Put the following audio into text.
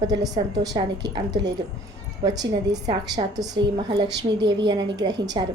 దంపతుల సంతోషానికి అంతులేదు. వచ్చినది సాక్షాత్తు శ్రీ మహాలక్ష్మీదేవి అనని గ్రహించారు.